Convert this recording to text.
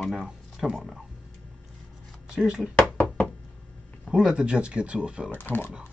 On now. Come on now. Seriously? Who let the Jets get to a filler? Come on now.